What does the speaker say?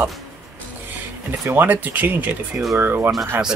And if you wanted to change it, if you want to have it